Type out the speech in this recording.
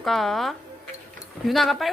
가 유나가 빨간.